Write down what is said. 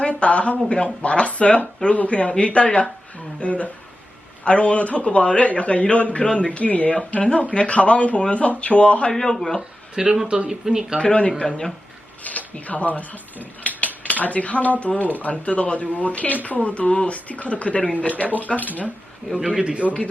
하겠다 하고 그냥 말았어요. 그리고 그냥 1달러. 그래서 I don't wanna talk about it. 약간 이런 그런 느낌이에요. 그래서 그냥 가방 보면서 좋아하려고요. 들으면 또 이쁘니까. 그러니까요. 이 가방을 샀습니다. 아직 하나도 안 뜯어가지고 테이프도 스티커도 그대로 있는데 떼볼까 그냥? 여기도 있어. 여기도.